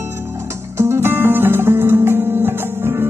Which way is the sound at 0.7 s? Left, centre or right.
Right.